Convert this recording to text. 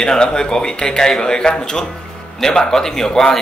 Là nó hơi có vị cay cay và hơi gắt một chút. Nếu bạn có tìm hiểu qua thì.